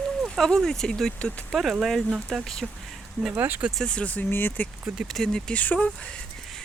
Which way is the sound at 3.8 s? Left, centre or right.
Centre.